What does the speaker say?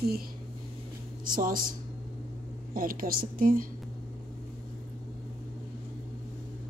की sauce add कर सकते हैं।